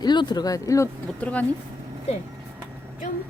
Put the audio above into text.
일로 들어가야 돼. 일로 못 들어가니? 네. 좀.